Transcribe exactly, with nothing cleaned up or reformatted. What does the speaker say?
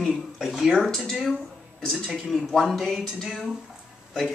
Me a year to do? Is it taking me one day to do? Like,